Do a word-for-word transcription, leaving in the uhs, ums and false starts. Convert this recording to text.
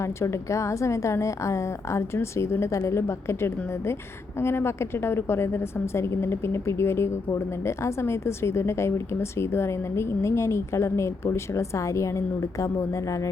കാണിച്ചുകൊണ്ടിരിക്കുക. ആ സമയത്താണ് അർജുൻ ശ്രീതുവിന്റെ തലയിൽ ബക്കറ്റ് ഇടുന്നത്. അങ്ങനെ ബക്കറ്റ് ഇട്ട് അവർ കുറേ നേരം സംസാരിക്കുന്നുണ്ട്. പിന്നെ പിടിവലിയൊക്കെ കൂടുന്നുണ്ട്. ആ സമയത്ത് ശ്രീതുവിന്റെ കൈ പിടിക്കുമ്പോൾ ശ്രീതു പറയുന്നുണ്ട്, ഇന്ന് ഞാൻ ഈ കളർ നെയിൽ പോളിഷുള്ള സാരിയാണ് ഇന്ന് ഉടുക്കാൻ പോകുന്നത്.